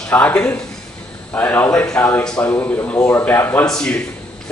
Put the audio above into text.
Targeted. And I'll let Carly explain a little bit more about once you've